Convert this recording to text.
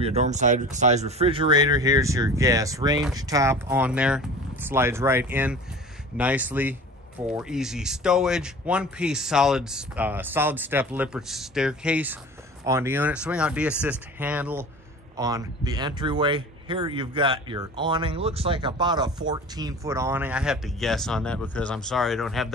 Your dorm size refrigerator. Here's your gas range top on there. Slides right in nicely for easy stowage. One piece solid step Lippert staircase on the unit. Swing out D-assist handle on the entryway. Here you've got your awning. Looks like about a 14-foot awning. I have to guess on that because I'm sorry I don't have